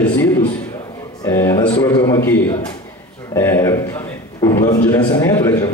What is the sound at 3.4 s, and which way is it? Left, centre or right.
A man's voice, centre.